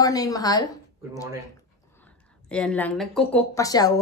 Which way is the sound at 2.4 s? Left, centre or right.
Centre.